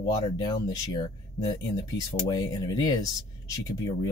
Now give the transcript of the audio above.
Watered down this year in the peaceful way, and if it is, she could be a real